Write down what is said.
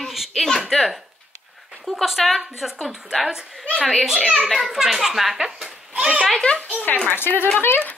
In de koelkast staan, dus dat komt goed uit. Gaan we eerst even lekker croissantjes maken. Even kijken. Kijk maar, zit het er nog in?